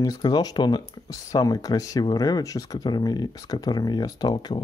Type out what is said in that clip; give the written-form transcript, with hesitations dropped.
Не сказал, что он самый красивый Ravage, с которыми я сталкивался.